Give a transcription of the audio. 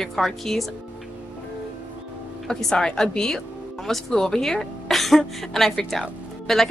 Your car keys. Okay, sorry, a bee almost flew over here and I freaked out. But like